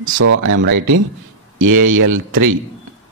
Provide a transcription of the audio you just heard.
So I am writing Al3.